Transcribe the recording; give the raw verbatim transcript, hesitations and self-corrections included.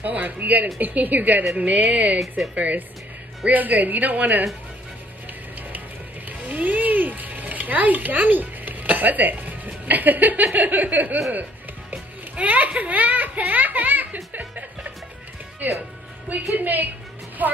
Hold on, you gotta, you gotta mix it first. Real good. You don't wanna. Mmm, so yummy. What's it? We could make.